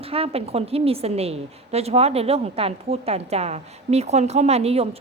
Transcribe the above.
ข้างเป็นคนที่มีเสน่ห์โดยเฉพาะในเรื่องของการพูดการจา มีคนเข้ามานิยม